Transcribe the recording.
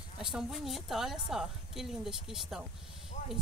Mas tão bonitas, olha só, que lindas que estão.